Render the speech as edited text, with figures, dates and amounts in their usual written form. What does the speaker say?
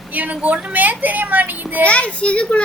இவனுக்கு ஒண்ணுமே தெரிய மாட்டேங்குது. கைஸ், இதுக்குள்ள.